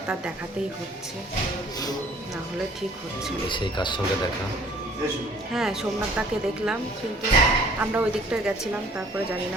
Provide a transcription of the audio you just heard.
Doctor দেখাতেই হচ্ছে, না হলে ঠিক হচ্ছে না। সেই কার সঙ্গে দেখা? হ্যাঁ, সোমনাথ দাকে দেখলাম, কিন্তু আমরা ওই দিকটায় গেছিলাম, তারপরে জানি না।